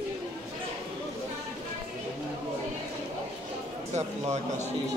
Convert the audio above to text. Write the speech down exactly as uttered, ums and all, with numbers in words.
Except like a sheep.